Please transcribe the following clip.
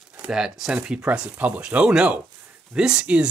that Centipede Press has published. Oh no, this is